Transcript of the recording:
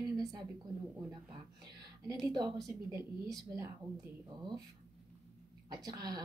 Nasabi ko nung una pa, nandito ako sa Middle East, wala akong day off. At saka,